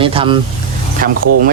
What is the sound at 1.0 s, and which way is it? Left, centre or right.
Speech, right.